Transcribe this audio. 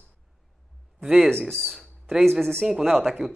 vezes 3 vezes 5, né? Ó, tá aqui o